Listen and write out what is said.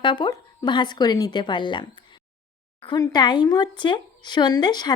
কাপড় ভাঁজ করে নিতে পারলাম। এখন টাইম হচ্ছে সন্ধ্যে 7।